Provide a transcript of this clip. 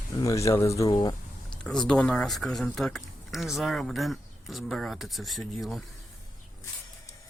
Ми взяли з другого, з донора, скажімо так. І зараз будемо збирати це все діло.